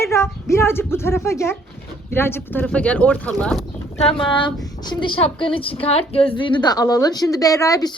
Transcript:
Berra, birazcık bu tarafa gel. Birazcık bu tarafa gel, ortala. Tamam. Şimdi şapkanı çıkart, gözlüğünü de alalım. Şimdi Berra'ya bir